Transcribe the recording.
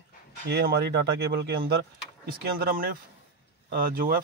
ये हमारी data cable के अंदर, इसके अंदर हमने जो है।